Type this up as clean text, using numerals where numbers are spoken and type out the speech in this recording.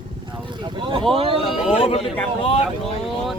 โอ้ มันไปกลับรถ